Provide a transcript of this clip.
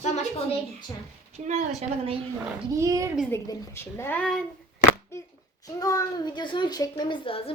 Ben başka odaya gideceğim. Şimdi arkadaşlar bakın Eylül gidiyor. Biz de gidelim peşinden. Çünkü onun videosunu çekmemiz lazım.